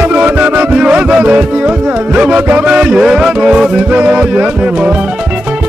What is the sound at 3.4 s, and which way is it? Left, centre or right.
Music, right.